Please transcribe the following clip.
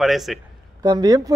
Parece. También.